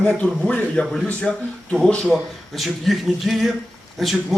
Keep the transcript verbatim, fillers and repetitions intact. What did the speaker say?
Мене турбує, я боюся того, що, значить, їхні дії, значить,